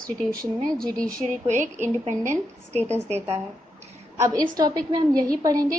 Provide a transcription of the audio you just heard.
Constitution में judiciary को एक इंडिपेंडेंट स्टेटस देता है। अब इस टॉपिक में हम यही पढ़ेंगे।